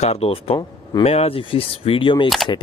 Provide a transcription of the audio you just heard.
नमस्कार दोस्तों, मैं आज इस वीडियो में एक सेटिंग।